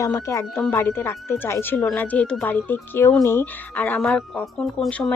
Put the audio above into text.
আমাকে একদম বাড়িতে রাখতে চাইছিল না, যেহেতু বাড়িতে কেউ নেই আর আমার কখন কোন সময়।